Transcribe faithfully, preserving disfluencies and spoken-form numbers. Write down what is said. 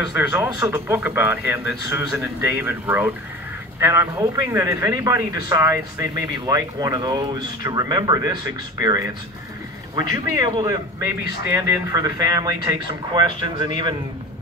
There's also the book about him that Susan and David wrote. And I'm hoping that if anybody decides they'd maybe like one of those to remember this experience, would you be able to maybe stand in for the family, take some questions, and even